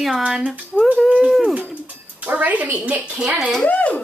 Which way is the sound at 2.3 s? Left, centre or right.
Right.